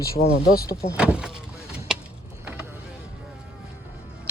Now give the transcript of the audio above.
Ключовому доступу.